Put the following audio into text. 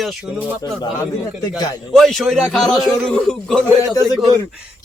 শুনুম আপনার ভাবির হাতে গাই। ওই সইরা খারা সরু গরু হইতাছে গরু।